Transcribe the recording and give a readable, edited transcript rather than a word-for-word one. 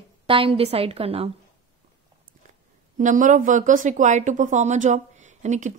Time decide करना। Number of workers required to perform a job, यानी